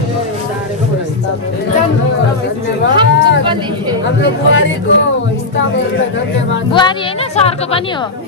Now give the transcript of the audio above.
हाम्रो बुहारीको स्टाफहरूलाई धन्यवाद। बुहारी होइन, सरको पनि हो।